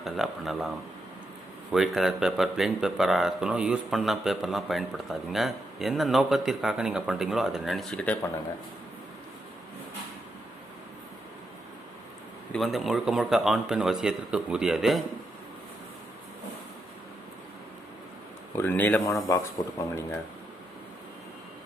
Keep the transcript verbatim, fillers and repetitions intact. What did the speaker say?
நல்லா பண்ணலாம். White colour paper, plain பேப்பராக இருக்கணும். யூஸ் பண்ண பேப்பர்லாம் பயன்படுத்தாதீங்க. என்ன நோக்கத்திற்காக நீங்கள் பண்ணுறீங்களோ அதை நினச்சிக்கிட்டே பண்ணுங்கள். இது வந்து முழுக்க முழுக்க ஆண் பெண் வசியத்திற்கு உரியது. ஒரு நீளமான பாக்ஸ் போட்டுக்கோங்க நீங்கள்.